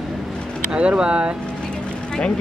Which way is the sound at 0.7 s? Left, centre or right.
Right.